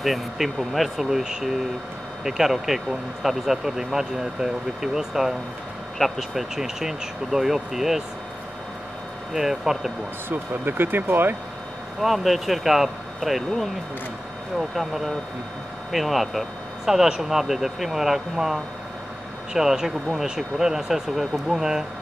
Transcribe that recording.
Din timpul mersului și e chiar ok cu un stabilizator de imagine pe obiectivul ăsta, un 17-55 cu 2.8 IS, e foarte bun. Super. De cât timp o ai? O am de circa 3 luni, e o cameră minunată. S-a dat și un update de firmware acum și ăla și cu bune și cu rele, în sensul că cu bune.